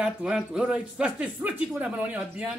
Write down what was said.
धुवाँ धुलो रहित स्वास्थ्य सुरक्षित वडा बनाउने अभियान।